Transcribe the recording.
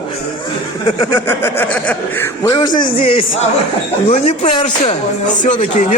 Мы уже здесь. Ну не перша. Все-таки не.